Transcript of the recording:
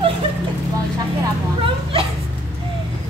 Bon, Shakira mo.